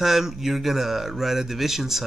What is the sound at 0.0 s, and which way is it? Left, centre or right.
Speech, centre.